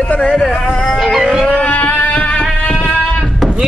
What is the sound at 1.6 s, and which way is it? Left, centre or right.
Music, left.